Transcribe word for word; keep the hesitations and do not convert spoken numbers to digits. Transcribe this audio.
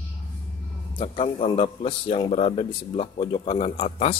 Tekan tanda plus yang berada di sebelah pojok kanan atas.